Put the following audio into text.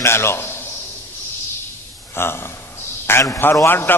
Alone. And for want of